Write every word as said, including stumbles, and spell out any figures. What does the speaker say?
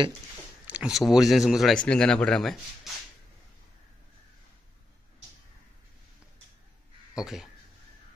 सो वो रीज़न से उनको थोड़ा एक्सप्लेन करना पड़ रहा है हमें। ओके।